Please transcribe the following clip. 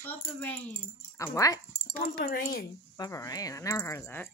Pomeranian. A what? Pomeranian. Pomeranian. I never heard of that.